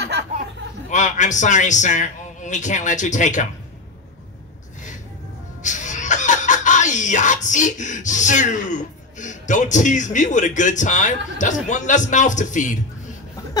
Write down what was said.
Well, I'm sorry, sir. We can't let you take him. Yahtzee? Shoo! Don't tease me with a good time. That's one less mouth to feed.